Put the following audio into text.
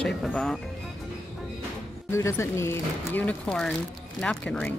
Shape of that. Who doesn't need unicorn napkin ring?